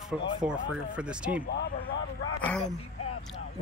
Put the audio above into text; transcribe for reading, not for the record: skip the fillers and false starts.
For this team?